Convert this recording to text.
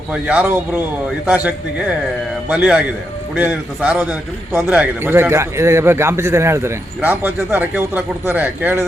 ಯಾರೋ ಒಬ್ರು ಹಿತಾಸಕ್ತಿಗೆ ಬಲಿಯಾಗಿದೆ. ಕುಡಿಯೋ ನೀರು ಸಾರ್ವಜನಿಕರಿಗೆ ತೊಂದರೆ ಆಗಿದೆ. ಗ್ರಾಮ ಪಂಚಾಯತ್ ಏನು ಹೇಳ್ತಾರೆ? ಗ್ರಾಮ ಪಂಚಾಯತ್ ಹರಕೆ ಉತ್ತರ ಕೊಡ್ತಾರೆ. ಕೇಳಿದ್ರೆ.